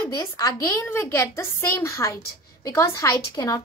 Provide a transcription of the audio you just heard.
This again we get the same height because height cannot